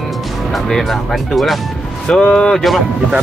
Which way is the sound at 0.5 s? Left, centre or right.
Centre.